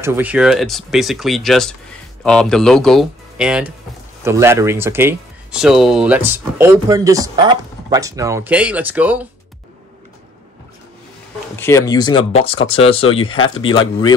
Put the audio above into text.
Over here, it's basically just the logo and the letterings, okay? So let's open this up right now, okay? Let's go. Okay, I'm using a box cutter, so you have to be like really